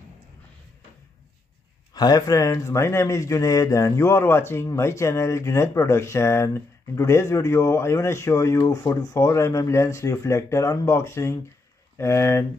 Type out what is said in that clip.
Hi friends, my name is Junaid and you are watching my channel Junaid Production. In today's video, I want to show you 44mm lens reflector unboxing and